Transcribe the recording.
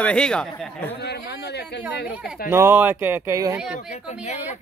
Vejiga. No, es que ellos gente.